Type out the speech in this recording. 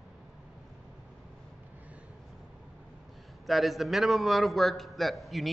That is the minimum amount of work that you need.